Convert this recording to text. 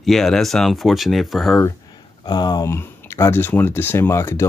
Yeah, that's unfortunate for her. I just wanted to send my condolences.